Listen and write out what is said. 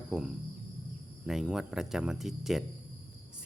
ผม ในงวดประจำวันที่ 7